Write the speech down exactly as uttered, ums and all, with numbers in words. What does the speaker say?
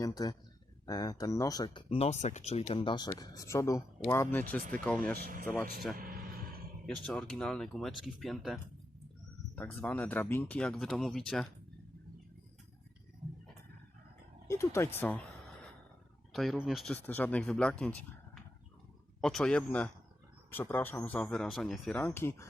Ten noszek, nosek, czyli ten daszek z przodu. Ładny, czysty kołnierz. Zobaczcie. Jeszcze oryginalne gumeczki wpięte. Tak zwane drabinki, jak wy to mówicie. I tutaj co? Tutaj również czyste, żadnych wyblaknięć. Oczojebne, przepraszam za wyrażenie, firanki.